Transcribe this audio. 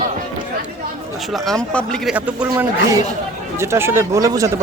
আসলে আম পাবলিকের এত পরিমাণে ভিড় যেটা আসলে বলে বোঝাতে।